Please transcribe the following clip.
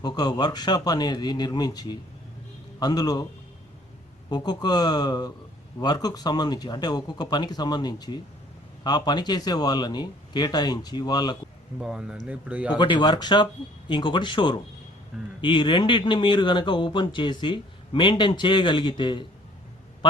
ఒక వర్క్షాప్ అనేది నిర్మించి అందులో ఒక్కొక్క వర్క్కు సంబంధించి, అంటే ఒక్కొక్క పనికి సంబంధించి ఆ పని చేసే వాళ్ళని కేటాయించి వాళ్ళకు బాగుందండి. ఇప్పుడు ఈ ఒకటి వర్క్షాప్, ఇంకొకటి షోరూమ్. ఈ రెండింటిని మీరు గనక ఓపెన్ చేసి మెయింటైన్ చేయగలిగితే.